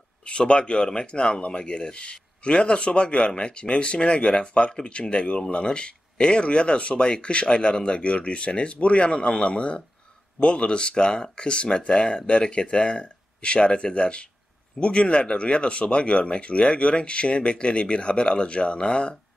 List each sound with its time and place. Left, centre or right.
0.2 s speech: left